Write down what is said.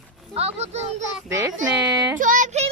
Defne.